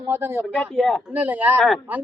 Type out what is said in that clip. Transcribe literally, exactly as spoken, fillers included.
கேட்டியே. ஒண்ணும் இல்லைங்க.